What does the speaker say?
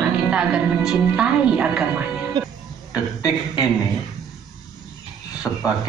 Kita agar mencintai agamanya. Detik ini sebagai